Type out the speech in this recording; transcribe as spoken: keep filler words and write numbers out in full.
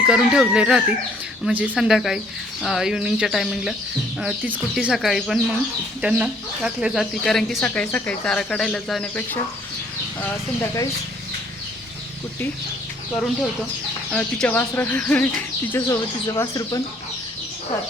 करून ठेवले राहते, म्हणजे संध्याकाळी इव्हनिंगच्या टायमिंगला तीच कुट्टी सकाळी पण मग त्यांना टाकले जाते, कारण की सकाळी सकाळी चारा काढायला जाण्यापेक्षा अ, संध्याकाळीच कुट्टी करून ठेवतो. अ, तिच्या वासरा तिच्यासोबत तिचं वासरू पण. खात.